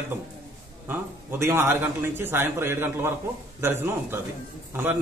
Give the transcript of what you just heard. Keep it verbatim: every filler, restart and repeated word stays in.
ఉదయం ఆరు గంటల నుంచి సాయంత్రం ఏడు గంటల వరకు దర్శనం ఉంటుంది.